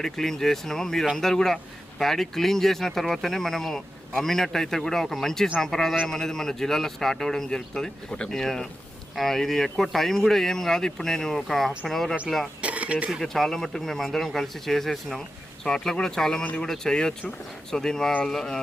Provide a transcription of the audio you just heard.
Paddy clean చేసినాము. మీరు అందరు కూడా ప్యాడీ క్లీన్ చేసిన తర్వాతనే మనము అమ్మినట్టయితే కూడా ఒక మంచి సాంప్రదాయం అనేది మన జిల్లాలో స్టార్ట్ అవ్వడం జరుగుతుంది. ఇది ఎక్కువ టైం కూడా ఏం కాదు. ఇప్పుడు నేను ఒక half an hour అట్లా చేసి ఇక చాలా మట్టుకు మేము అందరం కలిసి చేసేసినాము. సో అట్లా కూడా చాలామంది కూడా చేయొచ్చు. సో దీనివల్ల.